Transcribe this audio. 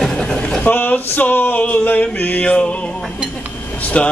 O sole mio.